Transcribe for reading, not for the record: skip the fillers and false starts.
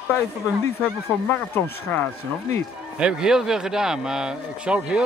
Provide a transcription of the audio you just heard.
Twijfel een liefhebber van marathonschaatsen, of niet? Heb ik heel veel gedaan, maar ik zou het heel